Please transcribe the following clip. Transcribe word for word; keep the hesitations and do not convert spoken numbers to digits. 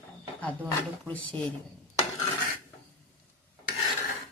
അതുകൊണ്ട് പുളിശ്ശേരി.